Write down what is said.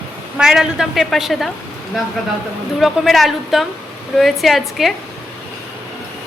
মায়ের আলুর দমটা এপাশে দাও। দু রকমের আলুর দম রয়েছে আজকে।